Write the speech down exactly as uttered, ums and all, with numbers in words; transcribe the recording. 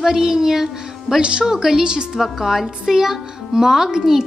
Варенья, большое количество кальция, магний.